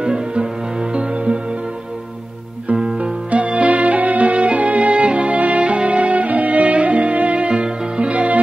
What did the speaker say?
(no speech)